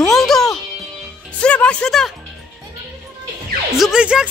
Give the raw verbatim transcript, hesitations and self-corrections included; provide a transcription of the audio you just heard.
Ne oldu? Süre başladı. Zıplayacaksın.